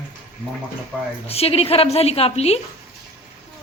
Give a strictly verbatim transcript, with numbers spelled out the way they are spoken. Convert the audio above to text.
मम्माकडे पाय एकदा. शेगडी खराब झाली का आपली?